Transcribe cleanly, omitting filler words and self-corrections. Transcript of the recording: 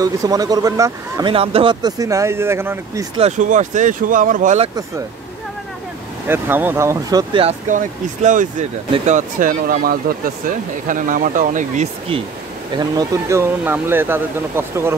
কেউ কিছু মনে করবেন না, আমি নামতে পারতেছি না। এই যে দেখেন অনেক পিছলা। শুভ আসছে, এই শুভ আমার ভয় লাগতেছে। এ থামো থামো, সত্যি আজকে অনেক পিছলা হয়েছে। এটা দেখতে পাচ্ছেন ওরা মাছ ধরতেছে। এখানে নামাটা অনেক রিস্কি, এখানে নতুন কেউ নামলে তাদের জন্য কষ্টকর।